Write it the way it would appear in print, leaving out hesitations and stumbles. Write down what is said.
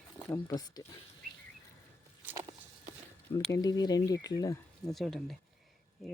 Compost. ఎందుకంటే ఇవి రెండిట్లో చూడండి.